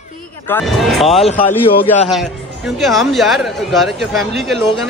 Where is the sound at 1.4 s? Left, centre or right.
Centre.